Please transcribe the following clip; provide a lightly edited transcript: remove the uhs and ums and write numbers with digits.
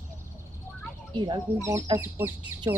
You know, we want everybody to join.